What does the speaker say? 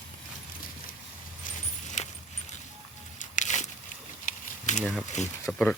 นี่นะครับผมสับปะรด